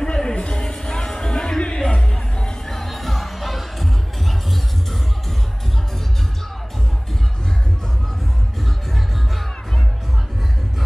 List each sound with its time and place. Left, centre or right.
0.1 s a sound: left
1.6 s music: left
2.8 s music: centre